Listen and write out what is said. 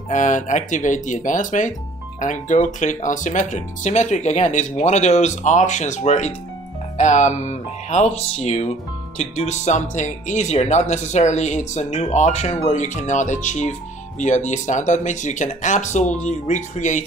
And activate the AdvancedMate and go click on symmetric. Symmetric again is one of those options where it helps you to do something easier. Not necessarily it's a new option where you cannot achieve via the standard mates. You can absolutely recreate